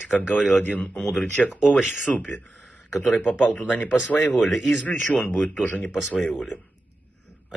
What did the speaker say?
Как говорил один мудрый человек, овощ в супе, который попал туда не по своей воле, и извлечен будет тоже не по своей воле.